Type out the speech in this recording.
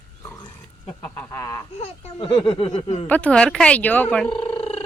પથું હરખાઈ ગયો પણ.